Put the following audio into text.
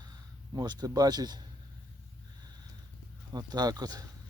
Можете бачити. Отак от.